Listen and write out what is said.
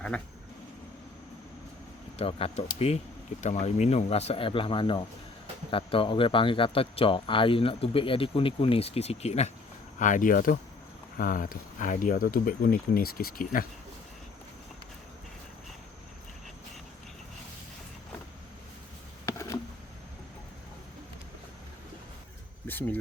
Nah. Kito katuk pi, kito mari minum, raso air belah mano. Kato ore panggil kato cok, air nok tubik jadi kuning-kuning sikik-sikik nah. Air dio tu. Ha tu, air dio tu tubik kuning-kuning sikik-sikik nah.